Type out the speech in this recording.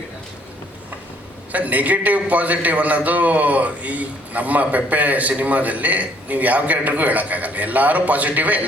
Sir, negative positive ಅನ್ನೋದು ಈ ನಮ್ಮ ಪೆಪೆ ಸಿನಿಮಾದಲ್ಲಿ ನೀವು ಯಾವ ಕ್ಯಾರೆಕ್ಟರ್ಗೂ ಹೇಳೋಕ್ಕಾಗಲ್ಲ. ಎಲ್ಲರೂ ಪಾಸಿಟಿವೇ.